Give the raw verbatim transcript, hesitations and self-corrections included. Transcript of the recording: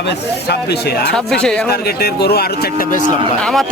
ছাব্বিশে। ছাব্বিশে, এখন- টার্গেটের গরু আরো চারটা বেচলাম ভাই। আমার।